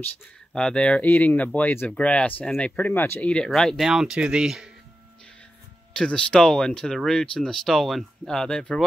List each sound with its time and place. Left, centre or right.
0.6 s speech: centre
1.0 s speech: left
2.9 s speech: left
3.2 s speech: left
3.4 s speech: centre
3.8 s speech: centre
4.2 s speech: right
5.9 s speech: left